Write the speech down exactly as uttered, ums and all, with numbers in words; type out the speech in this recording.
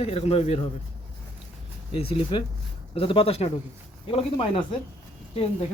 এরকমভাবে বের হবে এই স্লিপে, যাতে বাতাস না ঢোকে। এগুলো কিন্তু মাইনাসের ট্রেন দেখেন।